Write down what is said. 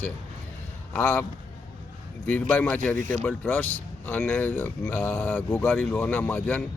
છે. આ વીરબાઈમાં charitable trust અને ગોગારી લોહાણા મહાજન.